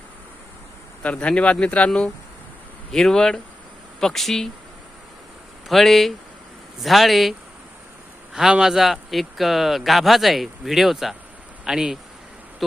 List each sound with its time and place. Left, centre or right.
1.0 s speech: centre
2.9 s speech: centre
5.6 s speech: centre